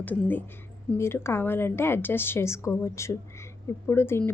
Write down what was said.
మీరు కావాలంటే అడ్జస్ట్ చేసుకోవచ్చు. ఇప్పుడు దీన్ని.